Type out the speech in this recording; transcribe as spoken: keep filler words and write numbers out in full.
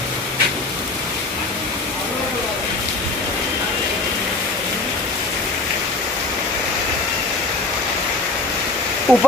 ऊपर।